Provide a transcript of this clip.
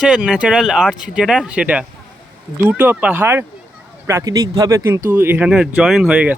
Natural arch যেটা, সেটা দুটো পাহাড় প্রাকৃতিকভাবে কিন্তু এখানে জয়েন হয়ে গেছে।